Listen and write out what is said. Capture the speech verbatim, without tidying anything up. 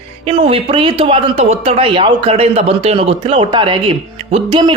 ಇನ್ನು ವಿಪರೀತವಾದಂಥ ಒತ್ತಡ ಯಾವ ಕಡೆಯಿಂದ ಬಂತು ಏನೋ ಗೊತ್ತಿಲ್ಲ. ಒಟ್ಟಾರೆಯಾಗಿ ಉದ್ಯಮಿ.